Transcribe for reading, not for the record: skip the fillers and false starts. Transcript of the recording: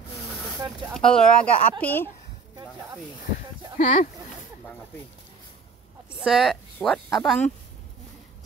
Olahraga api? Hah? Bang Api. Sir, what? Abang?